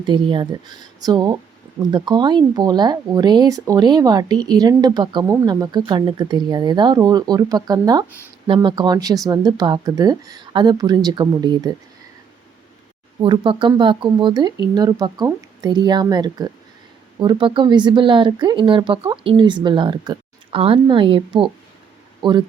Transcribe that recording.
தெரியாது. ஸோ இந்த காயின் போல் ஒரே ஒரே வாட்டி இரண்டு பக்கமும் நமக்கு கண்ணுக்கு தெரியாது. ஏதாவது ஒரு பக்கம்தான் நம்ம கான்ஷியஸ் வந்து பார்க்குது, அதை புரிஞ்சிக்க முடியுது. ஒரு பக்கம் பார்க்கும்போது இன்னொரு பக்கம் தெரியாமல் இருக்குது. ஒரு பக்கம் விசிபிளாக இருக்குது, இன்னொரு பக்கம் இன்விசிபிளாக இருக்குது. ஆன்மா எப்போ ஒரு